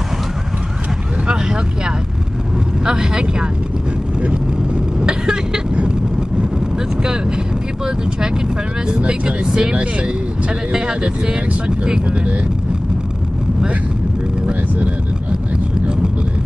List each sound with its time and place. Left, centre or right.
2.8 s speech: right
5.0 s vehicle: right
8.9 s speech: right
14.4 s vehicle: right